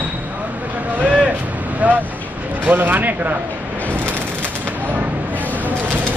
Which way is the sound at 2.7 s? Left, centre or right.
Right.